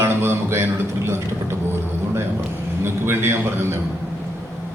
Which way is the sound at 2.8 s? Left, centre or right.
Right.